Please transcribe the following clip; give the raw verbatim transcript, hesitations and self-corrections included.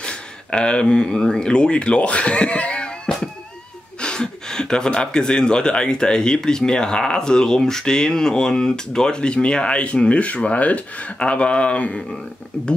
Ähm, Logikloch. Davon abgesehen sollte eigentlich da erheblich mehr Hasel rumstehen und deutlich mehr Eichenmischwald, aber